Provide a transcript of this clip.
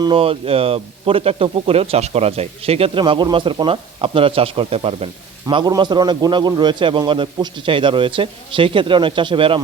পরিত্যক্ত পুকুরেও চাষ করা যায়। সেই ক্ষেত্রে মাগুর মাছের পোনা আপনারা চাষ করতে পারবেন। মাগুর মাছের অনেক গুণাগুণ রয়েছে এবং অনেক পুষ্টি চাহিদা রয়েছে। সেই ক্ষেত্রে অনেক চাষি ভাইয়েরা।